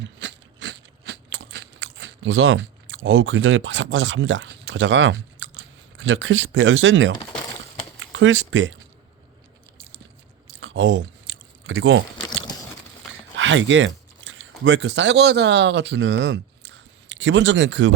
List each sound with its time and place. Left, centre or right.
0.0 s crunch: right
7.9 s speech: right
10.6 s chewing: right
13.3 s speech: right